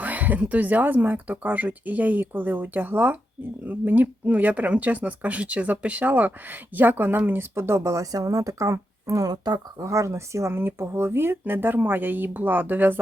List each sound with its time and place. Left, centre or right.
0.0 s speech: centre; by 9.6 s right
9.8 s speech: right